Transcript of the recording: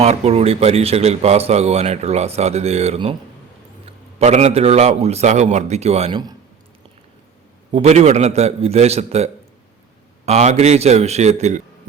മാർക്കോടുകൂടി പരീക്ഷകളിൽ പാസ്സാകുവാനായിട്ടുള്ള സാധ്യതയേറുന്നു. പഠനത്തിലുള്ള ഉത്സാഹം വർദ്ധിക്കുവാനും ഉപരിപഠനത്തെ വിദേശത്ത് ആഗ്രഹിച്ച വിഷയത്തിൽ.